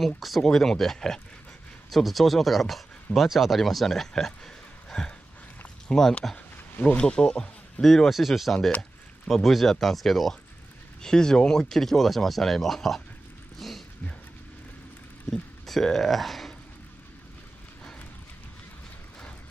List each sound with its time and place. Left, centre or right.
0.0 s speech: centre
4.8 s a sound: centre
5.9 s speech: centre
6.3 s a sound: left
7.0 s speech: left
7.8 s speech: centre
8.1 s speech: centre
11.0 s speech: centre
13.6 s a sound: centre
15.6 s speech: centre